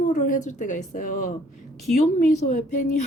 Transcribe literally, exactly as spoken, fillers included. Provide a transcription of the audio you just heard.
를 해줄 때가 있어요. 귀염미소의 팬이요.